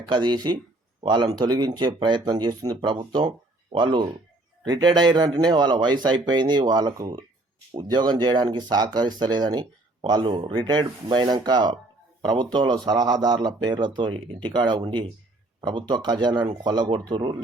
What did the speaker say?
లెక్క తీసి వాళ్ళని తొలగించే ప్రయత్నం చేస్తుంది ప్రభుత్వం. వాళ్ళు రిటైర్డ్ అయ్యారంటేనే వాళ్ళ వయసు అయిపోయింది, వాళ్ళకు ఉద్యోగం చేయడానికి సహకరిస్తలేదని వాళ్ళు రిటైర్డ్ అయినాక ప్రభుత్వంలో సలహాదారుల పేర్లతో ఇంటికాడ ఉండి ప్రభుత్వ ఖజానాను కొల్లగొడుతున్నారు.